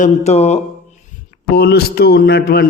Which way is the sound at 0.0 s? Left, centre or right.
Left.